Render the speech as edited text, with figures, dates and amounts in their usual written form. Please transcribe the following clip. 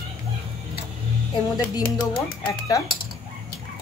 এর মধ্যে ডিম দেবো একটা।